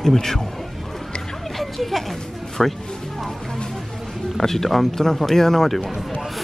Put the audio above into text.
Immature. How many pens are you getting? 3. Actually, I don't know if I, yeah, no, I do want them.